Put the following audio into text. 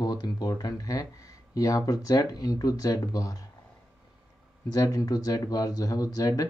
बहुत इंपॉर्टेंट है। यहाँ पर z into z bar, z into z bar जो है वो z।